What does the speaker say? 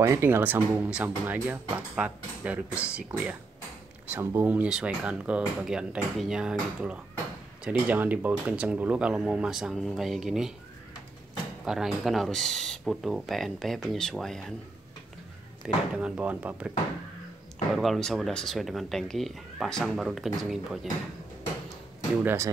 Pokoknya tinggal sambung-sambung aja plat-plat dari besi siku ya, sambung menyesuaikan ke bagian tangkinya gitu loh. Jadi jangan dibaut kenceng dulu kalau mau masang kayak gini, karena ini kan harus butuh PNP penyesuaian, beda dengan bawaan pabrik. Baru kalau misalnya udah sesuai dengan tangki, pasang baru dikencengin bautnya. Ini udah saya